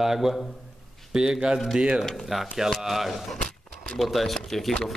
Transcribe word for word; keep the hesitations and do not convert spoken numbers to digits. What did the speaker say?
Água pegadeira, aquela água. Vou botar isso aqui, aqui que eu